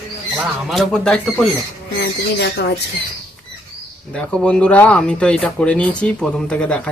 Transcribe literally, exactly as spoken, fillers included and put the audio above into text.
আবার আমার ওপর দায়িত্ব পড়লো। হ্যাঁ, তুমি দেখাও আজকে। দেখো বন্ধুরা, আমি তো এটা করে নিয়েছি, প্রথম থেকে দেখা।